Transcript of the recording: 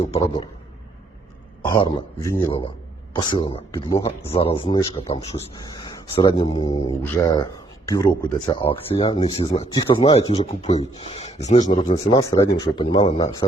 Парадор. Гарна вінілова посилена підлога. Зараз знижка там щось в середньому вже півроку йде ця акція. Не всі знають. Ті, хто знає, ті вже купують. Знижена роздрібна ціна в середньому, щоб ви розуміли, на все.